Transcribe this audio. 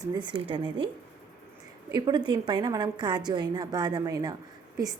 Sweet అనేది. ఇప్పుడు దీనిపైన మనం కాజు అయినా బాదం అయినా పిస్తా.